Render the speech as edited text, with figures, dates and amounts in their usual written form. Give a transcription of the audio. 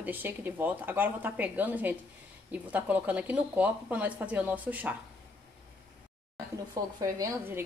Deixei aqui de volta. Agora eu vou tá pegando, gente, e vou tá colocando aqui no copo pra nós fazer o nosso chá. Aqui no fogo fervendo,